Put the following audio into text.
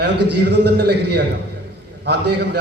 അയാൾക്ക് ജീവിതം തന്നെ ലഹരിയാകാം. അദ്ദേഹം.